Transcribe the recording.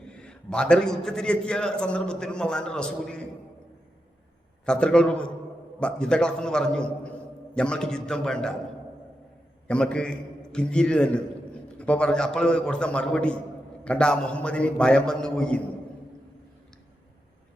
ബദർ യുദ്ധത്തിലെത്തിയ സന്ദർഭത്തിലും അള്ളാഹിന്റെ റസൂല് ശത്രുക്കളോട് യുദ്ധക്കളത്തെന്ന് പറഞ്ഞു, നമ്മൾക്ക് യുദ്ധം വേണ്ട, നമ്മൾക്ക് പിന്തിരി നല്ലത്. അപ്പോൾ കൊടുത്ത മറുപടി കണ്ട മുഹമ്മദിന് ഭയം വന്നു പോയി എന്ന്.